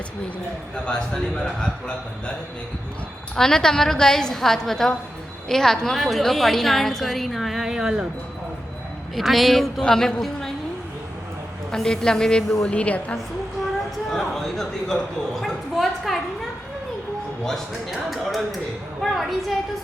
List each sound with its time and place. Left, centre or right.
0.9 s a woman's voice: centre
3.3 s a woman's voice: centre
9.1 s a woman's voice: centre
11.7 s a woman's voice: centre
14.1 s a sound: centre
17.4 s a woman's voice: centre